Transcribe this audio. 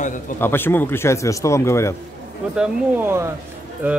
А почему выключают свет? Что вам говорят? Потому.